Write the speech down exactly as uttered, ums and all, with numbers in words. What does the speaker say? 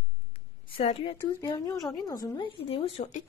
Salut à tous, bienvenue aujourd'hui dans une nouvelle vidéo sur